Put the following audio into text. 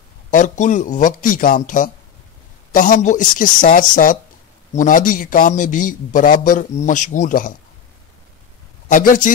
और कुल वक्ती काम था, ताहम वो इसके साथ साथ मुनादी के काम में भी बराबर मशगूल रहा। अगरचे।